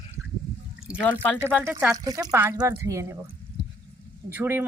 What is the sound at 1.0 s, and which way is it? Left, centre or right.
Speech, centre.